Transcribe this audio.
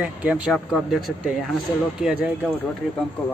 Cam shaft को आप देख सकते हैं यहाँ से लॉक किया जाएगा और रोटरी पंप को।